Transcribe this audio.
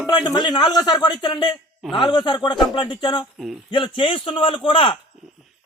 Complaint మళ్ళీ నాలుగోసారి కూడా ఇచ్చానండి. నాలుగోసారి కూడా కంప్లైంట్ ఇచ్చాను. ఇలా చేయిస్తున్న వాళ్ళు కూడా.